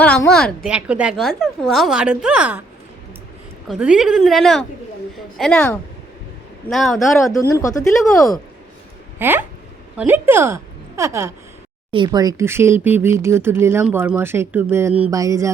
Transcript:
আমার দেখো দেখো, পোয়া বারো তো কত দিয়েছে, কত দিল? নাও এ নাও নাও ধরো, দুন্দুন কত দিল গো? হ্যাঁ অনেক তো। এরপর একটু সেলফি ভিডিও তুলে নিলাম, বরমশাই একটু বাইরে যাবে।